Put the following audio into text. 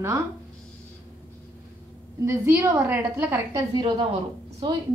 இந்த 0 வர்ற இடத்துல கரெக்டாக 0 தான் வரும். ஸோ.